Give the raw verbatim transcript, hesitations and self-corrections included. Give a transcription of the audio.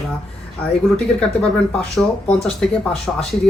এগুলো টিকিট কাটতে পারবেন পাঁচশো পঞ্চাশ থেকে পাঁচশো আশি।